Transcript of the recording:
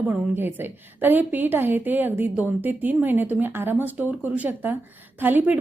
बनवून घ्यायचं आहे. तर हे पीठ आहे ते अगदी 2 ते 3 महिने तुम्ही आरामात स्टोअर करू शकता. थालीपीठ.